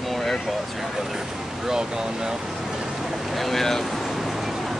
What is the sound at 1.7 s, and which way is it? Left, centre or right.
Speech, centre.